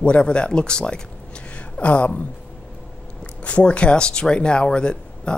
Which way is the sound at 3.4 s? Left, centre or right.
Left.